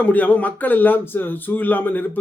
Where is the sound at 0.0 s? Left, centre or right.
Left.